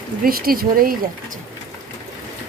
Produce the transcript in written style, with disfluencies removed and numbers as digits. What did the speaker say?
বৃষ্টি ঝরেই যাচ্ছে।